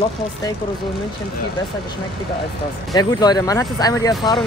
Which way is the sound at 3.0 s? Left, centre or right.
Centre.